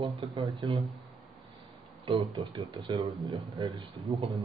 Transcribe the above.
Vuotta kaikille. Toivottavasti olette selvinnyt jo eilisestä.